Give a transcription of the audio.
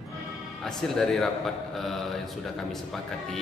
Hasil dari rapat yang sudah kami sepakati.